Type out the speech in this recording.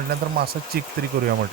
म्हटल्यानंतर मासा चेक तरी करूया म्हटलं.